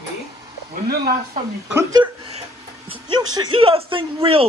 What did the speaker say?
When the last time you played? Could there? You guys think real.